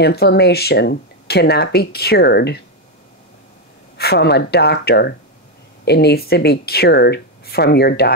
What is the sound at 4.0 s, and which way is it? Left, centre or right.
Speech, left.